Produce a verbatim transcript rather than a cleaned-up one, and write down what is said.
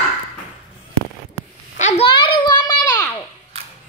Agora o amarelo.